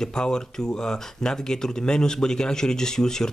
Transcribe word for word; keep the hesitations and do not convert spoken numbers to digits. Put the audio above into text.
The power to uh, navigate through the menus, but you can actually just use your